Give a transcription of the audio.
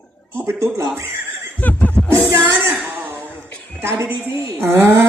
พ่อเป็นตุ๊ดเหรอ องค์ยาเนี่ย อาจารย์ดีๆสิ อ่า